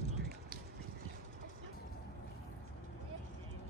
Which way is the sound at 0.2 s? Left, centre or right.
Right.